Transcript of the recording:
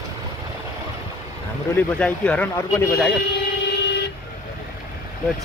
हाम्रोले बजायो कि हरन अर्कोले बजायो? ल।